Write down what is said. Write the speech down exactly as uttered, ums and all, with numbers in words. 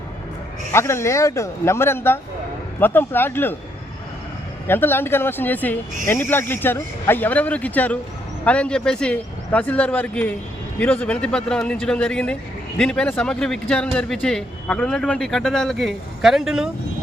అక్కడ layout number ఎంత, మొత్తం ప్లాట్లు ఎంత, ల్యాండ్ కన్వర్షన్ చేసి ఎన్ని ప్లాట్లు ఇచ్చారు, అవి ఎవరెవరికి ఇచ్చారు అని అని చెప్పేసి తహసీల్దార్ వారికి ఈరోజు వినతి పత్రం అందించడం జరిగింది. దీనిపైన సమగ్ర విచారణ జరిపించి అక్కడ ఉన్నటువంటి కట్టడాలకి కరెంటును.